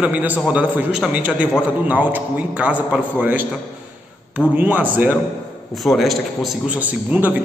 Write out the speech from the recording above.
Para mim nessa rodada foi justamente a derrota do Náutico em casa para o Floresta por 1-0. O Floresta que conseguiu sua segunda vitória.